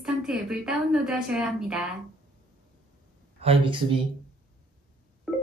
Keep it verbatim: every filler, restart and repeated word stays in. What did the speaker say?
앱을 다운로드하셔야 합니다. Hi Bixby.